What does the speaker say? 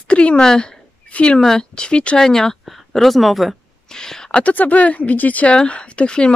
Streamy, filmy, ćwiczenia, rozmowy. A to, co wy widzicie w tych filmach,